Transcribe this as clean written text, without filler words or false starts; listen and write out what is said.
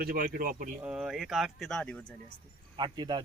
बायोकिट वापरली? एक 8 ते 10 दिवस झाले असते. 8 ते 10.